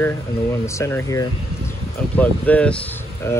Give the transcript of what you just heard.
And the one in the center here. Unplug this.